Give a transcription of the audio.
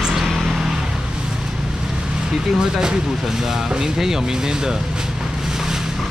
一定会带去土城的啊，明天有明天的。